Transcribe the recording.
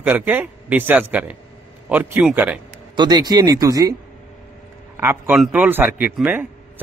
करके डिस्चार्ज करें और क्यों करें। तो देखिए नीतू जी, आप कंट्रोल सर्किट में।